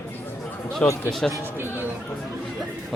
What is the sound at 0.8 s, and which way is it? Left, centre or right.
Speech, centre.